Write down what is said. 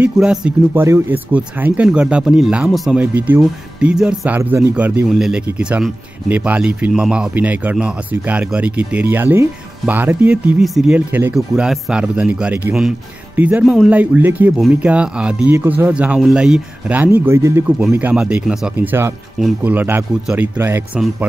कुरा सिक्नु पर्यो, यसको छायाङ्कन गर्दा पनि लामो समय बित्यो, टिजर सार्वजनिक गर्दै उनले लेखेकी छन्। नेपाली फिल्ममा अभिनय गर्न अस्वीकार गरेकी तेरियाले भारतीय टिभी सिरियल खेलेको कुरा सार्वजनिक गरेकी हुन्। टिजरमा उनलाई उल्लेखनीय भूमिका दिएको छ, जहाँ उनलाई रानी गैदेलीको भूमिकामा देख्न सकिन्छ। उनको लडाकु चरित्र एक्सन।